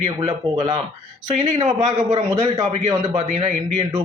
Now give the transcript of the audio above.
வீடியோக்குள்ளே போகலாம். ஸோ இன்றைக்கி நம்ம பார்க்க போகிற முதல் டாப்பிக்கே வந்து பார்த்தீங்கன்னா இந்தியன் 2.